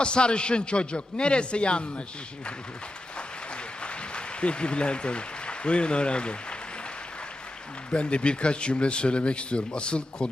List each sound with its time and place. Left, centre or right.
0.0 s speech: left
3.8 s speech: left
7.9 s speech: left